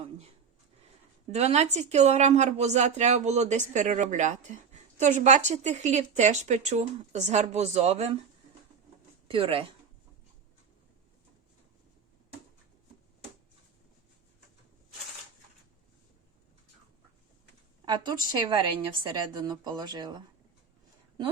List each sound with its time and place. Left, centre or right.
1.3 s speech: right
9.2 s speech: right
17.8 s a woman's voice: centre